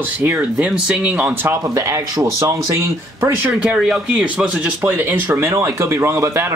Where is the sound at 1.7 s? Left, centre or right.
Right.